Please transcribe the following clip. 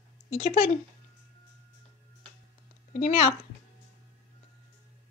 Eat your pudding. Put in your mouth.